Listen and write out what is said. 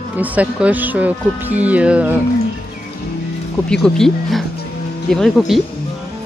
Les sacoches copies, copie, copie, des vraies copies.